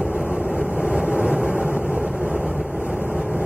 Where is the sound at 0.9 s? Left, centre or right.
Right.